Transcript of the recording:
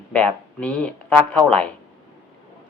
แบบนี้ซักเท่าไหร่